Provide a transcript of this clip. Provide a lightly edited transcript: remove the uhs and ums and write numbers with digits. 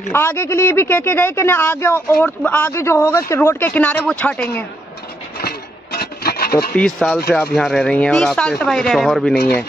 आगे के लिए भी कह के गए कि ना आगे और आगे जो होगा कि रोड के किनारे वो छाटेंगे। तो 30 साल से आप यहाँ रह रही हैं और आपके शौहर भी नहीं है।